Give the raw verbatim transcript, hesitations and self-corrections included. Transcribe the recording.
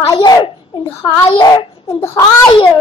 Higher and higher and higher.